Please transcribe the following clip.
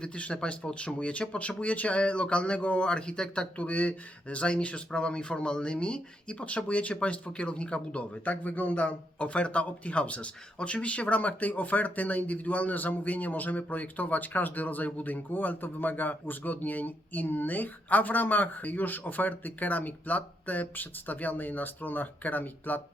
Wytyczne Państwo otrzymujecie. Potrzebujecie lokalnego architekta, który zajmie się sprawami formalnymi i potrzebujecie Państwo kierownika budowy. Tak wygląda oferta OptiHouses. Oczywiście w ramach tej oferty na indywidualne zamówienie możemy projektować każdy rodzaj budynku, ale to wymaga uzgodnień innych. A w ramach już oferty Keramik Platte przedstawianej na stronach Keramik Platte.